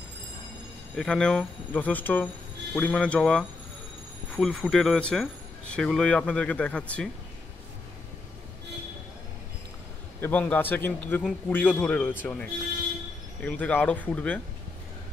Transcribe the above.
এখানেও যথেষ্ট পরিমাণে জবা ফুল ফুটে রয়েছে, সেগুলোই আপনাদেরকে দেখাচ্ছি। এবং গাছে কিন্তু দেখুন কুড়িও ধরে রয়েছে অনেক, এগুলো থেকে আরও ফুটবে।